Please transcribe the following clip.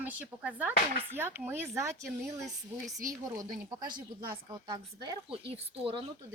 Ще показати, ось як ми затінили свій город. Доні, покажи, будь ласка, отак зверху і в сторону туди.